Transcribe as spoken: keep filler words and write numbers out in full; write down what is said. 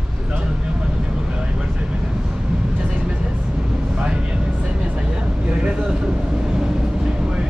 Estados Unidos, ¿cuánto tiempo te da? Igual seis meses. ¿Ya seis meses? Va y viene. Seis meses allá y regreso. Sí, güey.